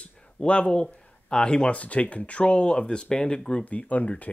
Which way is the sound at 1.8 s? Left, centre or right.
Left.